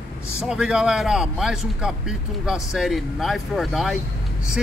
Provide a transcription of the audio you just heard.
Salve galera, mais um capítulo da série Knife or Die.